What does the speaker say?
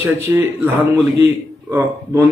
वर्षाची लहान मुलगी 2.